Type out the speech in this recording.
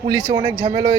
পুলিশে অনেক ঝামেলা।